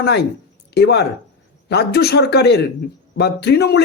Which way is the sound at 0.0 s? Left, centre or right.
Left.